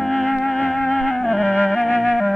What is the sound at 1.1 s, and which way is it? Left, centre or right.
Music, centre.